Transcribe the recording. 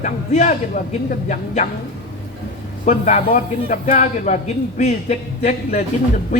ตังเสีย คิดว่ากินกันยังยัง คนตาบอดกินกับข้าว คิดว่ากินฟรีเจ๊กๆ เลยกินกันฟร